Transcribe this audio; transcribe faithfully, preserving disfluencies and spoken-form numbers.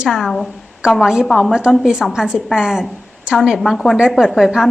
ชาว กับหวังอี้ป๋อเมื่อต้นปี สองพันสิบแปด ชาวเน็ตบางคนได้เปิดเผยภาพ